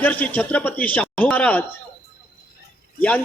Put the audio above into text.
Rajarshi Chhatrapati Shahu Maharaj.